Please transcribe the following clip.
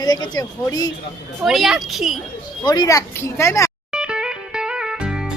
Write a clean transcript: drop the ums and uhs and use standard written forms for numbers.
রেখেছে হরি হরিয়াক্ষী। হরি রাক্ষী, তাই না?